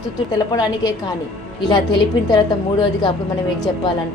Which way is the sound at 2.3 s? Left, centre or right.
Centre.